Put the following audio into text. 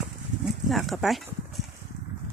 ลากเข้าไป